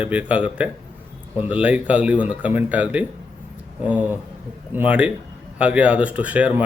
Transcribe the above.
ಬೇಕಾಗುತ್ತೆ. ಒಂದು ಲೈಕ್ ಆಗಲಿ, ಒಂದು ಕಮೆಂಟ್ ಆಗಲಿ ಮಾಡಿ, ಹಾಗೆ ಆದಷ್ಟು ಶೇರ್ ಮಾಡಿ.